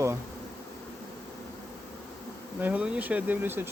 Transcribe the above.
Найголовніше, я дивлюся, чи